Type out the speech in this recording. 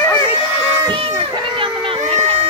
Or maybe skiing or coming down the mountain. I can't